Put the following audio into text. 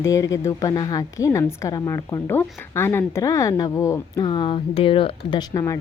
ದೇವರಿಗೆ ಧೂಪನ ಹಾಕಿ ನಮಸ್ಕಾರ ಮಾಡಿಕೊಂಡು ಆನಂತರ ನಾವು ದೇವರ ದರ್ಶನ.